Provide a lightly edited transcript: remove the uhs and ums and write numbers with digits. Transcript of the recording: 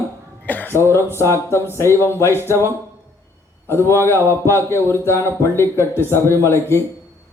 சௌரம், சாக்தம், சைவம், வைஷ்ணவம். அதுபோக அவ அப்பாக்கே உரித்தான பள்ளிக்கட்டு சபரிமலைக்கு.